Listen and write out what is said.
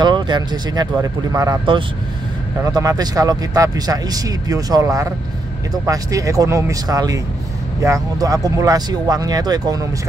Dan cc-nya 2500, dan otomatis kalau kita bisa isi biosolar itu pasti ekonomis sekali ya, untuk akumulasi uangnya itu ekonomis.